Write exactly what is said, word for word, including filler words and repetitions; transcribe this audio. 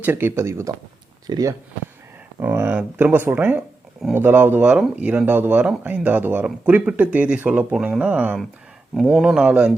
சேர்க்கை பதிவு தான். சரியா? திரும்ப சொல்கிறேன், முதலாவது வாரம், இரண்டாவது வாரம், ஐந்தாவது வாரம். குறிப்பிட்ட தேதி சொல்ல போனீங்கன்னா மூணு நாலு அஞ்சு.